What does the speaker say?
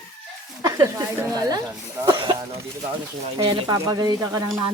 Kain na nga lang. Dito sa ano, dito tayo sa Kaya napapagalitan ka ng nanay.